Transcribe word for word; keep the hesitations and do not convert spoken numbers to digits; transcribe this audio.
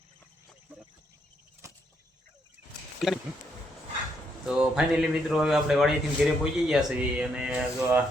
તો ફાઇનલી મિત્રો, હવે આપણે વાડીએથી ઘરે પહોંચી ગયા છીએ અને જો આ.